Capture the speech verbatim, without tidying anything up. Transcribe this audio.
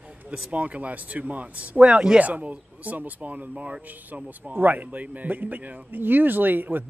The spawn can last two months. Well, yeah. Some will, some will spawn in March, some will spawn right. in late May. But, but you know. usually with